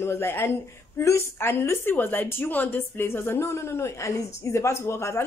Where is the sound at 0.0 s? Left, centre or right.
Left.